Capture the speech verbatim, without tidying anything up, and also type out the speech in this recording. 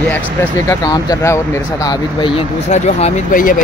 ये express way का काम चल रहा है और मेरे साथ आबिद भाई हैं। दूसरा जो हामिद भाई है।